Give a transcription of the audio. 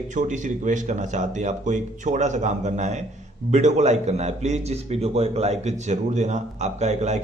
छोटी सी रिक्वेस्ट करना चाहते हैं, आपको एक छोटा सा काम करना है, वीडियो को लाइक करना है। प्लीज इस वीडियो को एक लाइक जरूर देना, आपका एक लाइक।